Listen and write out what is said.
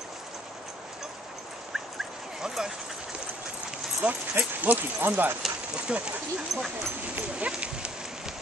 On by. Look, hey, Loki, on by. Let's go. Yep.